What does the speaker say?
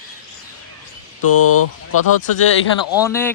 তো কথা হচ্ছে যে এখানে অনেক।